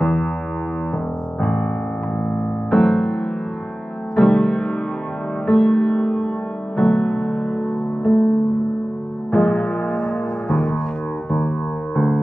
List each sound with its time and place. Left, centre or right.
0.0 s music: centre
1.4 s music: centre
2.7 s music: centre
4.2 s music: centre
9.3 s music: centre